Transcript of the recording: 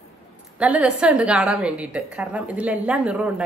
നല്ല രസമുണ്ട് കാണാൻ വേണ്ടിയിട്ട്, കാരണം ഇതിലെല്ലാം നിറവും ഉണ്ട്.